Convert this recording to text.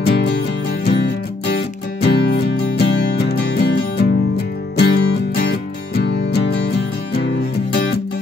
(no speech)